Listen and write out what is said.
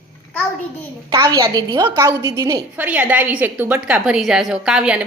કાવ્યા દીદી હો, કાઉ દીદી નહીં. ફરિયાદ આવી છે કે તું બટકા ભરી જાશો કાવ્યાને.